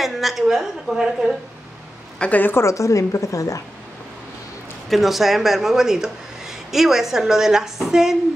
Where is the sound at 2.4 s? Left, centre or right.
Left.